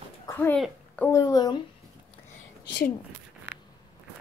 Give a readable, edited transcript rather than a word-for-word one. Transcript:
Queen Lulu should.